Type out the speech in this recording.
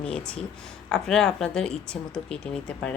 নিয়েছি। আপনারা আপনাদের ইচ্ছে মতো কেটে নিতে পারেন।